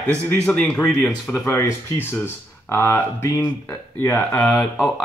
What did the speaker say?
These are the ingredients for the various pieces.